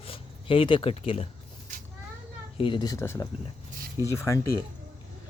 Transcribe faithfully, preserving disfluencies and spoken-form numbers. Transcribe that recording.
हे इथे कट केलं, हे इथे दिसत असेल आपल्याला, ही जी फांटी आहे.